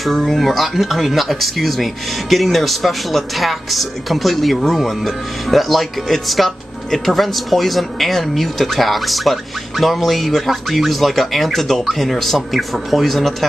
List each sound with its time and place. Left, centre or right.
0.0 s speech: centre